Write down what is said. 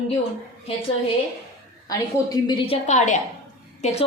घेऊन ह्याचं हे आणि कोथिंबिरीच्या काड्या त्याचं.